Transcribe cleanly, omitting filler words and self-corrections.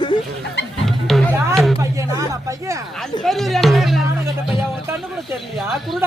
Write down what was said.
யாரு பையன்? நானா பையன்? அது பெரியவர் என்ன? நானும் கட்ட பையன். உன் கண்ணு கூட தெரியலையா? குருடா.